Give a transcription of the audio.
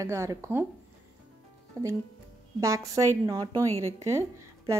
அழகாக இருக்கும். அது பேக் சைட் நாட்டும் இருக்குது.